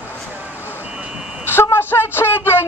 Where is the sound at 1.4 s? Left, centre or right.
Left.